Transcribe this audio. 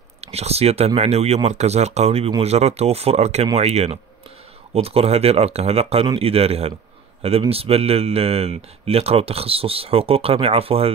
شخصيتها المعنوية مركزها القانوني بمجرد توفر أركان معينة. اذكر هذه الأركان. هذا قانون إداري، هذا بالنسبة للي يقراو تخصص حقوق ما يعرفوا.